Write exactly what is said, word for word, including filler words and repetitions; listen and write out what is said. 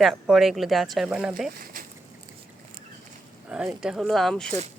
পরে এগুলো দিয়ে আচার বানাবে। আর এটা হলো আমসত্ত্ব।